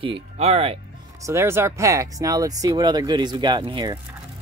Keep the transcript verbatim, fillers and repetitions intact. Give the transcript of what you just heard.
All right, so there's our packs. Now let's see what other goodies we got in here.